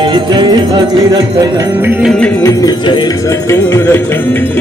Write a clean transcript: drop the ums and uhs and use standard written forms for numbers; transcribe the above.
जय भगीरथ नंदिनी मुनि जय चकोर चंद्र.